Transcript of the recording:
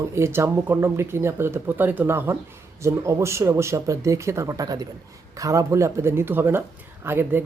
এই জাম্বু কন্ডমটি কিনে আপনারা যাতে প্রতারিত না হন, জন্য অবশ্যই অবশ্যই আপনারা দেখে তারপর টাকা দিবেন। খারাপ হলে আপনাদের নিতে হবে না, আগে।